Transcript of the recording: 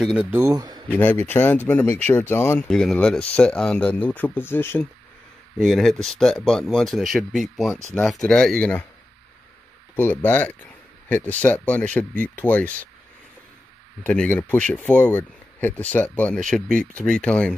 You're going to do, you're going to have your transmitter, make sure it's on. You're going to let it set on the neutral position. You're going to hit the set button once and it should beep once. And after that, you're going to pull it back, hit the set button, it should beep twice. And then you're going to push it forward, hit the set button, it should beep 3 times.